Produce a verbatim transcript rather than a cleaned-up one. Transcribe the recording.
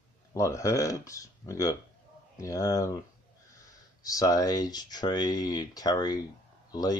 A lot of herbs. We got, you know, sage tree, curry leaf.